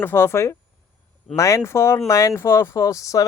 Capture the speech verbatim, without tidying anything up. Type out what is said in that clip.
Four five nine four nine four four seven.